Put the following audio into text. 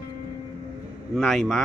Naima.